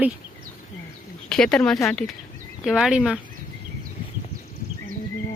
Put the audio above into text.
ખેતરમાં છાંટી કે વાડીમાં?